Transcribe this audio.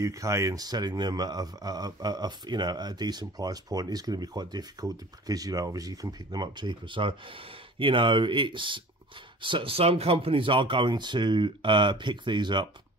UK and selling them at a decent price point is going to be quite difficult because, you know, obviously you can pick them up cheaper. So, you know, it's so some companies are going to pick these up.